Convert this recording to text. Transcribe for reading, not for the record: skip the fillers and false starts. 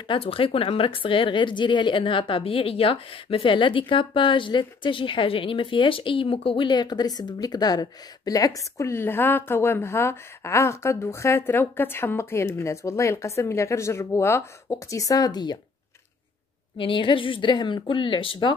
واخا يكون عمرك صغير غير ديريها لأنها طبيعية، ما فيها لا décapage لا حتى شي حاجة، يعني ما فيهاش اي مكون اللي يقدر يسبب لك ضرر، بالعكس كلها قوامها عاقد وخاطره وكتحمق يا البنات. والله القسم الا غير جربوها واقتصادية، يعني غير 2 دراهم من كل عشبه.